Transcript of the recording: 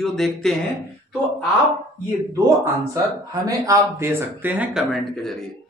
देखते हैं तो आप ये दो आंसर हमें आप दे सकते हैं कमेंट के जरिए।